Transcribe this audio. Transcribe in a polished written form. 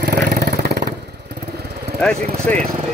As you can see,